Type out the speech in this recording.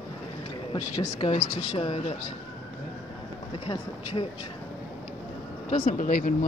Which just goes to show that the Catholic Church doesn't believe in